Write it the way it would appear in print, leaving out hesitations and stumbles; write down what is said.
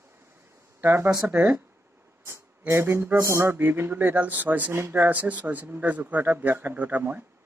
তাৰ পাছতে এ বিন্দুৰ পৰা পুনৰ বি বিন্দুলৈ এডাল 6 চেণ্টিমিটাৰ আছে, 6 চেণ্টিমিটাৰ জোখৰ এটা ব্যাসাৰ্ধ এটা মই।